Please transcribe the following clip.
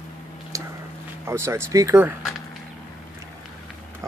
Outside speaker.